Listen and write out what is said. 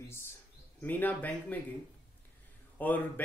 Meena bank में गई और।